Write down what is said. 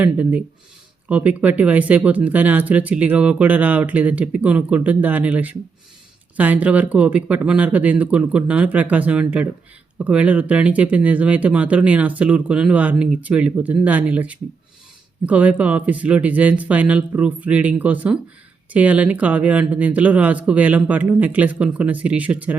అంటుంది. ఓపిక పట్టి వయసు అయిపోతుంది కానీ ఆచిలో చిల్లిగవ్వ కూడా రావట్లేదని చెప్పి కొనుక్కుంటుంది ధాన్యలక్ష్మి. సాయంత్రం వరకు ఓపిక పట్టమన్నారు కదా, ఎందుకు కొనుక్కుంటున్నావు అని ప్రకాశం అంటాడు. ఒకవేళ రుద్రాణి చెప్పింది నిజమైతే మాత్రం నేను అస్సలు ఊరుకోనని వార్నింగ్ ఇచ్చి వెళ్ళిపోతుంది ధాన్యలక్ష్మి. ఇంకోవైపు ఆఫీసులో designs final proof reading కోసం చేయాలని కావ్య అంటుంది. ఇంతలో రాజుకు వేలంపాటలో నెక్లెస్ కొనుక్కున్న శిరీష్ వచ్చారు.